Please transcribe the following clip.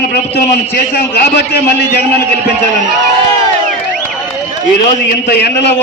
ప్రభుత్వం మనం చేశాం కాబట్టే మళ్ళీ జగనన్న గెలిపించాలని. ఈ రోజు ఇంత ఎండలో.